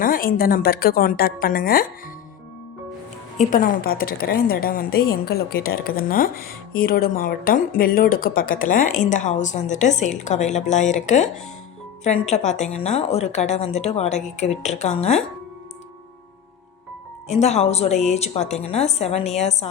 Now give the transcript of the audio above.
இந்த நம்பருக்கு காண்டாக்ட் பண்ணுங்கள். இப்போ நம்ம பார்த்துட்ருக்கிற இந்த இடம் வந்து எங்கே லொக்கேட்டாக இருக்குதுன்னா, ஈரோடு மாவட்டம் வெள்ளோடுக்கு பக்கத்தில் இந்த ஹவுஸ் வந்துட்டு சேல்க்கு அவைலபிளாக இருக்குது. ஃப்ரண்ட்டில் பார்த்தீங்கன்னா ஒரு கடை வந்துட்டு வாடகைக்கு விட்டுருக்காங்க. இந்த ஹவுஸோட ஏஜ் பார்த்தீங்கன்னா 7 இயர்ஸ்.